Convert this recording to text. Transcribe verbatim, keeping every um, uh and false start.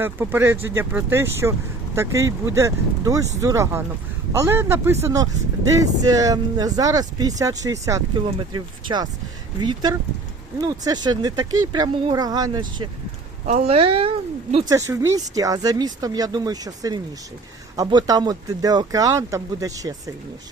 Попередження про те, що такий буде дощ з ураганом. Але написано десь е, зараз п'ятдесят-шістдесят кілометрів в час вітер. Ну, це ще не такий прямо ураган ще. Але ну, це ж в місті, а за містом, я думаю, що сильніший. Або там, от, де океан, там буде ще сильніше.